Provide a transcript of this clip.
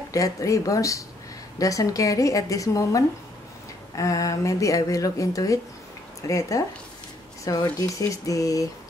That Reebonz doesn't carry at this moment. Maybe I will look into it later. So this is the